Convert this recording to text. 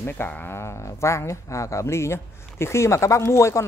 Với cả vang nhé, cả âm ly nhé. Thì khi mà các bác mua cái con.